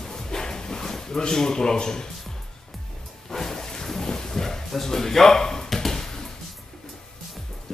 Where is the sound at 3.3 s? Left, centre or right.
Centre.